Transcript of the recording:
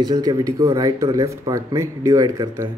Nasal cavity को right और left part में डिवाइड करता है।